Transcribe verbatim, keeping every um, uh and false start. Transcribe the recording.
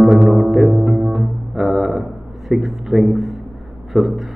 Note is uh, six strings, fifth.